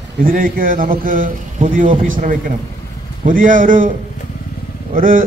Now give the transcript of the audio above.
ഇതിലേക്ക് നമുക്ക് പുതിയ ഓഫീസറെ വയ്ക്കണം. പുതിയ ഒരു